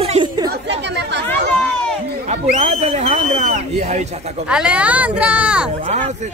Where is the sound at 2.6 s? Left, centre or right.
Right.